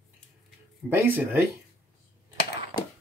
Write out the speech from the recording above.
Basically,